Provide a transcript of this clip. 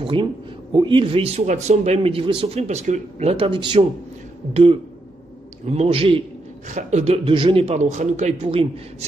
Purim, au il veisur atzom baem medivre sofrim, parce que l'interdiction de manger, de jeûner, pardon, Hanouka et Purim,